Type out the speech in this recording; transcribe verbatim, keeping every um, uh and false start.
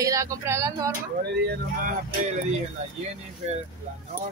Ir a comprar la Norma. Yo le dije nomás a P, le dije la Jennifer, la Norma.